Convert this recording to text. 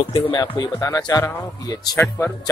रोकते हुए मैं आपको ये बताना चाह रहा हूँ कि ये छठ पर्व।